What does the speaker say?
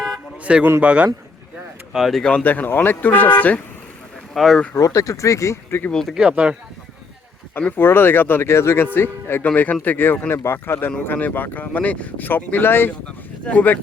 সেগুন বাগান। আর এদিকে আমার দেখেন অনেক টুরিস্ট আসছে। আর রোডটা একটু ট্রিকি, ট্রিকি বলতে কি আপনার আমি পুরোটা দেখে আপনাদেরকে, as you can see, একদম এখান থেকে ওখানে বাঁকা, দেন ওখানে বাঁকা, মানে সব মিলাই খুব।